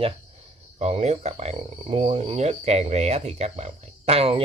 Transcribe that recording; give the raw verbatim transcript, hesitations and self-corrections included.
Nha. Còn nếu các bạn mua nhớt càng rẻ thì các bạn phải tăng.